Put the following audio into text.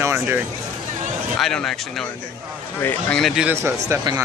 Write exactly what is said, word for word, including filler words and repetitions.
Know what I'm doing. I don't actually know what I'm doing. Wait, I'm gonna do this without stepping on.